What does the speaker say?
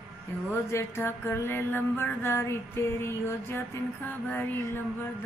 ओ जेठा कर ले लंबरदारी, तेरी हो जा तिनखा भरी लंबरदारी।